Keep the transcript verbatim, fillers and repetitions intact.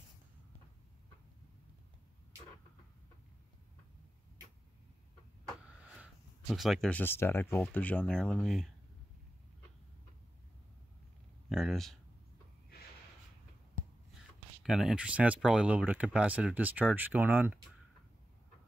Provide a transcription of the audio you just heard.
Looks like there's a static voltage on there. Let me, there it is. Kind of interesting. That's probably a little bit of capacitive discharge going on.